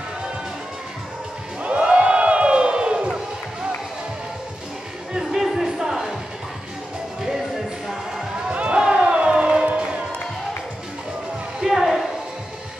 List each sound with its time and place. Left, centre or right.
1.6 s music: right
5.3 s music: centre
7.2 s music: centre
8.5 s a sound: right
8.8 s siren: right
9.7 s music: right
11.6 s a sound: centre